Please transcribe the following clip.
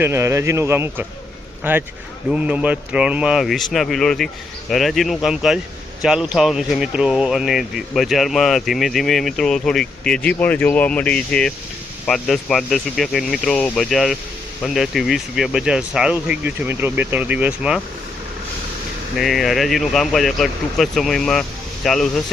અને હરાજીનું કામકાજ આજ ડૂમ નંબર 3માં 20ના પિલોરથી હરાજીનું કામકાજ ચાલુ થવાનું છે મિત્રો. અને બજારમાં ધીમે ધીમે મિત્રો થોડીક તેજી પણ જોવા મળી છે. 5-10, 5-10 રૂપિયા કરીને મિત્રો બજાર 15થી 20 રૂપિયા બજાર સારું થઈ ગયું છે મિત્રો 2-3 દિવસમાં. ને હરાજીનું કામકાજ ટૂંક જ સમયમાં ચાલુ થશે.